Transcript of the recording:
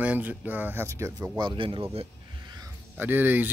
Ends have to get welded in a little bit. I did a